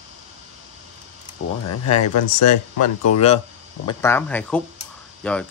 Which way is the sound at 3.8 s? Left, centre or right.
Centre.